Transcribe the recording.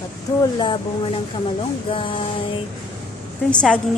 Patula, bunga ng kamalunggay. Ito yung saging.